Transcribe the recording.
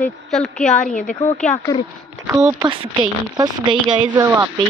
चल के आ रही है। देखो वो क्या कर रही, देखो वो फंस गई, फंस गई गाइस वहाँ पे।